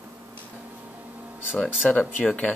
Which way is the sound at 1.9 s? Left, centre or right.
Left.